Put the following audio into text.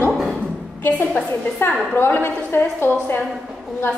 Que es el paciente sano. Probablemente ustedes todos sean un